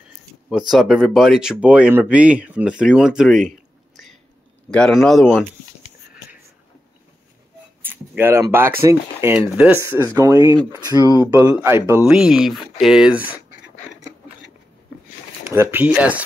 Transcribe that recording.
What's up, everybody? It's your boy, Amer B from the 313. Got another one. Got unboxing, and this is going to, I believe, is the PS.